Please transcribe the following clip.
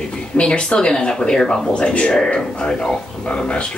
I mean, you're still gonna end up with air bubbles, I'm sure. I know. I'm not a master.